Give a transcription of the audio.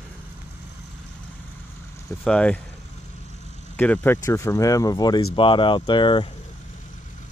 If I get a picture from him of what he's bought out there.